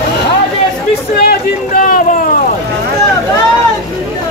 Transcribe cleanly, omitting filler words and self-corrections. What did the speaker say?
राजेश मिश्रा जिंदाबाद।